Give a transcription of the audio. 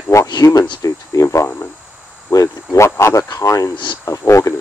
What humans do to the environment with what other kinds of organisms.